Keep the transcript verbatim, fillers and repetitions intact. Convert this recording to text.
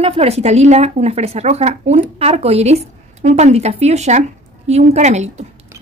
Una florecita lila, una fresa roja, un arco iris, un pandita fuchsia y un caramelito.